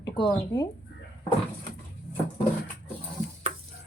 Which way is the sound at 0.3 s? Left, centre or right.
Centre.